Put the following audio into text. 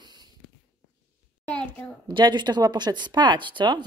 Dziadziuś to chyba poszedł spać, co?